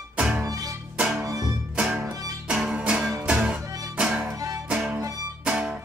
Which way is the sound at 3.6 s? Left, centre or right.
Right.